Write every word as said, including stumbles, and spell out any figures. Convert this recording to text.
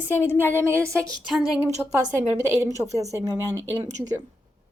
Sevmediğim yerlerime gelirsek ten rengimi çok fazla sevmiyorum. Bir de elimi çok fazla sevmiyorum. Yani elim çünkü.